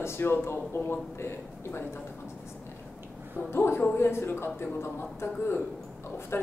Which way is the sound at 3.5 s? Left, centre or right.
Left.